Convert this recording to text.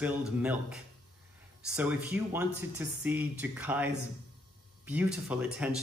Spilled milk. So if you wanted to see Jakai's beautiful attention